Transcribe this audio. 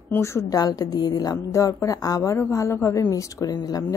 মুসুর ডালটা দিয়ে দিলাম। দেওয়ার পরে আবারও ভালোভাবে মিক্সড করে নিলাম।